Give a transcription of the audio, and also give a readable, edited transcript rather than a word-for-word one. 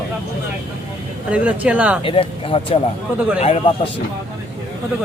আর এগুলো চেলা? এটা হ্যাঁ, চেলা। কত করে? আর এটা বাতাসি। কত করে?